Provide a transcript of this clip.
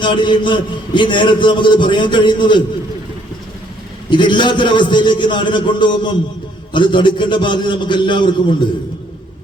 നാടിൽ ഇന്ന് ഈ നേരത്ത് നമുക്കത് പറയാൻ കഴിയുന്നത്. ഇതില്ലാത്തൊരവസ്ഥയിലേക്ക് നാടിനെ കൊണ്ടുപോകുമ്പം അത് തടുക്കേണ്ട ബാധ്യത നമുക്ക് എല്ലാവർക്കുമുണ്ട്.